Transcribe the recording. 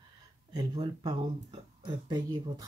Elles veulent pas payer votre.